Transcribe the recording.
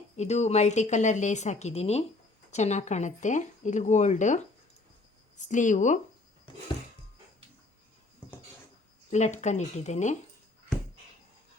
ಇದು multi colour lace ಹಾಕಿದ್ದೀನಿ, ಚೆನ್ನಾಗಿ ಕಾಣುತ್ತೆ. ಇಲ್ಲಿ ಗೋಲ್ಡ್ ಸ್ಲೀವು ಲಟ್ಕನ್ ಇಟ್ಟಿದ್ದೇನೆ.